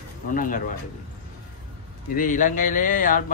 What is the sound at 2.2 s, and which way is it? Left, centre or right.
Speech, centre.